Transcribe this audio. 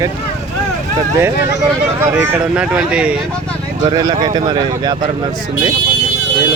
పెబ్బే. మరి ఇక్కడ ఉన్నటువంటి గొర్రెలకైతే మరి వ్యాపారం నడుస్తుంది.